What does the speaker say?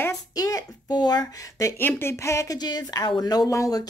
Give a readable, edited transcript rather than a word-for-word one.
That's it for the empty packages. I will no longer